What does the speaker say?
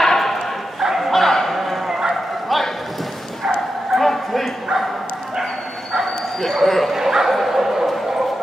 Good girl.